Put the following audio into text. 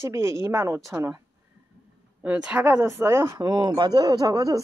12 25,000원. 작아졌어요? 맞아요. 작아졌어요.